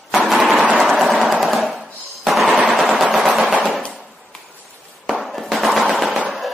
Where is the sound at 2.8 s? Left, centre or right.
Centre.